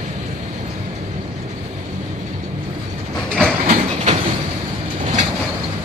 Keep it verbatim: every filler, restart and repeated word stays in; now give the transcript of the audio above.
(no speech)